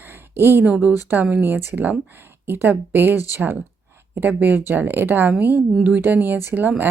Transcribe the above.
এই নুডলসটা আমি নিয়েছিলাম, এটা বেশ ঝাল, এটা বেশ ঝাল। এটা আমি দুইটা নিয়েছিলাম।